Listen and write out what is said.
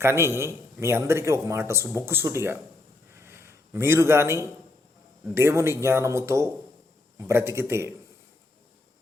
కానీ మీ అందరికీ ఒక మాట ముక్కుసూటిగా, మీరు కానీ దేవుని జ్ఞానముతో బ్రతికితే.